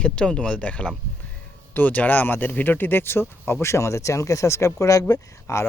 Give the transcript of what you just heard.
ক্ষেত্রে আমি তোমাদের দেখালাম। তো যারা আমাদের ভিডিওটি দেখছো অবশ্যই আমাদের চ্যানেলকে সাবস্ক্রাইব করে রাখবে আর।